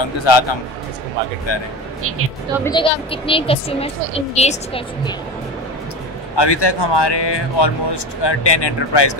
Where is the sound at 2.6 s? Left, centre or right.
Centre.